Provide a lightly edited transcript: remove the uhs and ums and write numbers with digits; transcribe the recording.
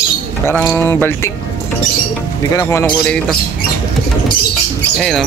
Parang baltik. Hindi ko na kung anong kulay nito. Ayun oh.